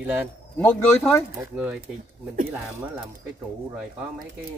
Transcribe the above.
Lên. Một người thôi. Một người thì mình chỉ làm là một cái trụ rồi có mấy cái.